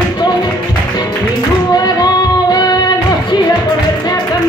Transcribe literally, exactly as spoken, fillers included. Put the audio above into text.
Y luego de noche a ponerme a cantar.